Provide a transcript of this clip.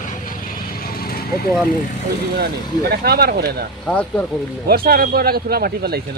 অত আমি ওই জীবন আনি। মানে কাম আর করে না। কাজ তো আর করি না। বর্ষা আরম্ভ হওয়ার আগে থোড়া মাটি ফেলাইছে।